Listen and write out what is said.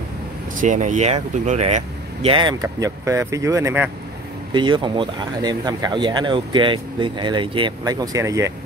Xe này giá cũng tương đối rẻ, giá em cập nhật phía dưới anh em ha, phía dưới phần mô tả anh em tham khảo giá nó ok, liên hệ liền cho em lấy con xe này về.